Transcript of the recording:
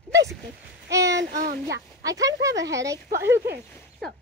Basically. And yeah, I kind of have a headache, but who cares? So.